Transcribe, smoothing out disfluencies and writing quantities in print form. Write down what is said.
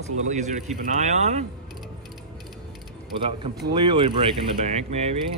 It's a little easier to keep an eye on without completely breaking the bank, maybe.